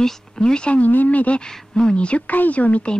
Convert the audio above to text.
入社2年目でもう20回以上見てい